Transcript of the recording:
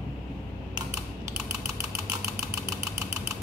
(no speech)